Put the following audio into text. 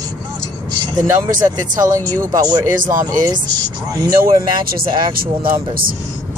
The numbers that they're telling you about where Islam is nowhere matches the actual numbers.